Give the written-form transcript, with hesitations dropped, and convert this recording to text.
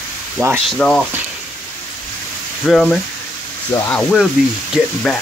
Washed it off. Feel me? So I will be getting back.